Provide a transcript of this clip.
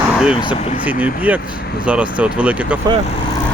Дивимося потенційний об'єкт. Зараз це от велике кафе.